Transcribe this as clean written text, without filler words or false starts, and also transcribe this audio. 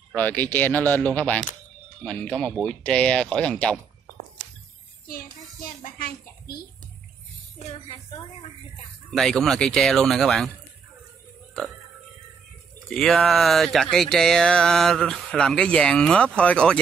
Rồi cây tre nó lên luôn các bạn. Mình có một bụi tre khỏi cần trồng. Đây cũng là cây tre luôn nè các bạn. Chỉ chặt cây tre làm cái vàng mớp thôi. Ủa,